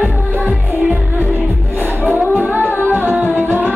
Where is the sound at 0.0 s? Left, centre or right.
Right.